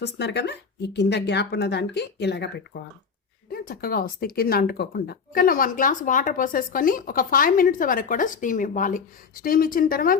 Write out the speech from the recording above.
చూస్తున్నారు కదా, ఈ కింద గ్యాప్ ఉన్న దానికి ఇలాగ పెట్టుకోవాలి, చక్కగా వస్తాయి కింద అంటుకోకుండా. కుక్కర్లో 1 గ్లాస్ వాటర్ పోసేసుకొని ఒక 5 మినిట్స్ వరకు కూడా స్టీమ్ ఇవ్వాలి. స్టీమ్ ఇచ్చిన తర్వాత